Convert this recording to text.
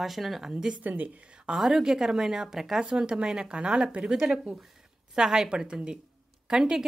పోషణను అందిస్తుంది. ఆరోగ్యకరమైన ప్రకాశవంతమైన కణాల పెరుగుదలకు సహాయపడుతుంది. కంటి.